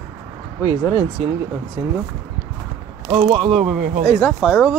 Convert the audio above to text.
Wait, is that an incendio? Incendio? Oh, what? Wait, hold on. Hey, is that fire over